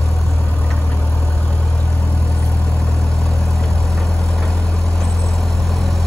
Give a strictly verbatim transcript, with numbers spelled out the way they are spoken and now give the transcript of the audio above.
(no speech)